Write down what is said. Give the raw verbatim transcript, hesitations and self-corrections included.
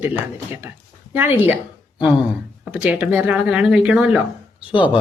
ഇല്ലാന്നിരിക്കട്ടെ, ഞാനില്ല. ആ. അപ്പൊ ചേട്ടൻ വേറൊരാളെ കല്യാണം കഴിക്കണമല്ലോ. സ്വാഭാവികം.